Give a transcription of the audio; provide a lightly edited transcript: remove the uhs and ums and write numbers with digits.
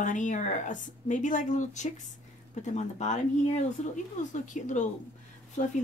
Bunny or maybe like little chicks. Put them on the bottom here. Those little, you know, those little cute little fluffy.